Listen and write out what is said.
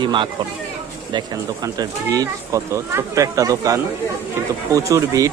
মাখন। দেখেন দোকানটার ভিড় কত, ছোট্ট একটা দোকান কিন্তু প্রচুর ভিড়।